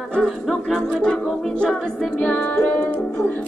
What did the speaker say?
Non canto più, comincio a bestemmiare.